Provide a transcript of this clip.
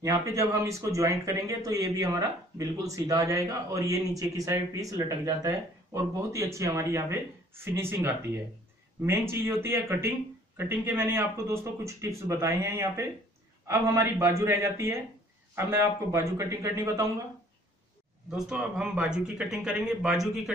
यहाँ पे जब हम इसको ज्वाइंट करेंगे तो ये भी हमारा बिल्कुल सीधा आ जाएगा और ये नीचे की साइड पीस लटक जाता है और बहुत ही अच्छी हमारी यहाँ पे फिनिशिंग आती है। मेन चीज होती है कटिंग। कटिंग के मैंने आपको दोस्तों कुछ टिप्स बताए हैं यहाँ पे। अब हमारी बाजू रह जाती है। अब मैं आपको बाजू कटिंग करनी बताऊंगा। दोस्तों अब हम बाजू की कटिंग करेंगे। बाजू की